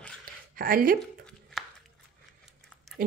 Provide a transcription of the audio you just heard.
هقلب.